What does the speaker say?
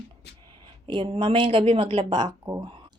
Ayun, mamayang gabi maglaba ako.